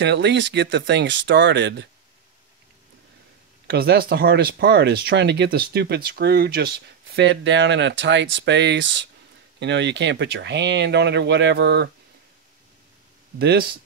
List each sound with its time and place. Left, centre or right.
0.0 s speech: right
3.6 s speech: right
13.4 s speech: right